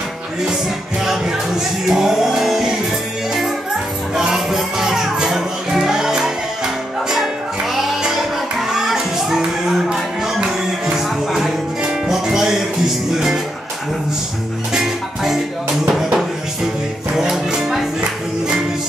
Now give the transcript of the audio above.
Esse cabo é com ciúme, cabo é macho cavaleiro. Ai, mamãe, aqui estou eu, mamãe, aqui estou eu, papai, aqui estou eu, como sou. Nunca me gasto de cobra, nem que.